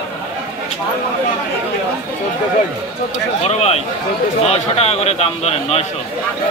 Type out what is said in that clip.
বড় ভাই 900 টাকা করে দাম ধরেন, 900।